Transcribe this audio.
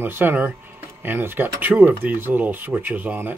The center, and it's got two of these little switches on it.